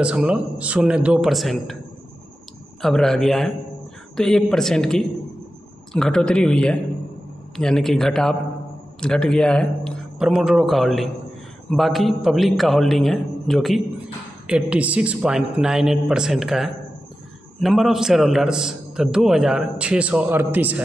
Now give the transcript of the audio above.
0.02% अब रह गया है। तो 1% की घटोतरी हुई है, यानी कि घटाव घट गया है प्रमोटरों का होल्डिंग। बाकी पब्लिक का होल्डिंग है जो कि 86.98% का है। Number of share holders तो 2638 है।